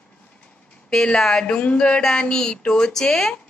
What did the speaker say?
પેલા ડુંગરાની ટોચે.